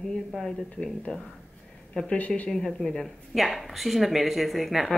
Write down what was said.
Hier bij de 20. Ja, precies in het midden. Ja, precies in het midden zit ik. Nou,